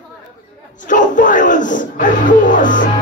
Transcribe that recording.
It's called violence and force.